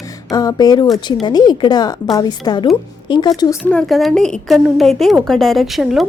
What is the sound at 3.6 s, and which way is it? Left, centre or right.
A woman's voice, centre.